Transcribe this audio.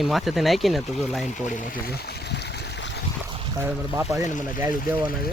માથેથી નાખીને તો જો લાઈન તોડી નાખી છે. હવે મારા બાપા છે ને મને ગાડું દેવાના છે.